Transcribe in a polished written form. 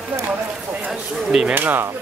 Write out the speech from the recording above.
里面呢。